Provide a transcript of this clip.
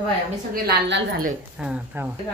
आम्ही सगळे लाल लाल झालोय. हा, थांबा.